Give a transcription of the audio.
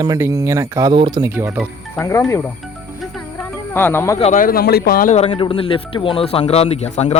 വേണ്ടി ഇങ്ങനെ കാതോർത്ത് നിൽക്കുക കേട്ടോ. സംക്രാന്തി എവിടാ? നമുക്ക് അതായത് നമ്മൾ ഈ പാലം ഇറങ്ങിയിട്ട് ഇവിടുന്ന് ലെഫ്റ്റ് പോകുന്നത് സംക്രാന്തിക്കാണ്.